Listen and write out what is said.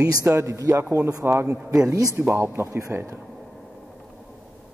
Priester, die Diakone fragen, wer liest überhaupt noch die Väter?